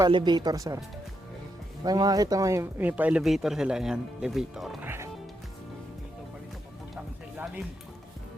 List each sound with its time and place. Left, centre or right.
0.0 s speech: centre
1.8 s speech: centre
6.9 s music: centre